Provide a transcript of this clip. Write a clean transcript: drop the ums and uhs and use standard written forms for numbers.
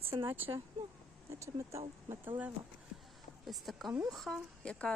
Це наче, ну, наче метал, металева. Ось така муха, яка.